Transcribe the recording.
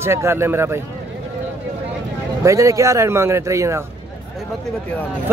Check कर ले मेरा भाई। भाई जान क्या रेट मांग रहे त्रेई? 32 32।